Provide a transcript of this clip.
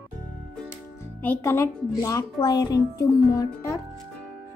I connect black wire into motor.